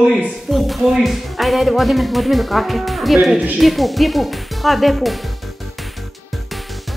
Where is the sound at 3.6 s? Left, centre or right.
Centre.